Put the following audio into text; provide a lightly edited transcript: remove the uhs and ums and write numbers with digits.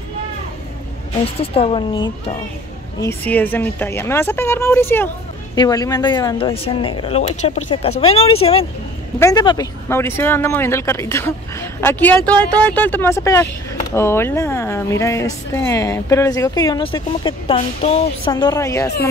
Este está bonito. Y sí es de mi talla. ¿Me vas a pegar, Mauricio? Igual y me ando llevando ese negro. Lo voy a echar por si acaso. Ven, Mauricio, ven. Vente, papi. Mauricio anda moviendo el carrito. Aquí, alto, alto, alto, alto. Me vas a pegar. Hola, mira este. Pero les digo que yo no estoy como que tanto usando rayas. No.